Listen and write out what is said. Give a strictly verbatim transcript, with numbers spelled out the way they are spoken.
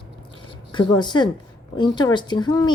그것은 interesting, 흥미.